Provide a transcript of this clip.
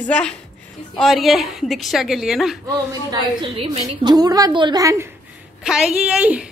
Pizza और ये दीक्षा के लिए ना। वो मेरी डाइट चल रही है, मैं नहीं। झूठ मत बोल बहन, खाएगी यही।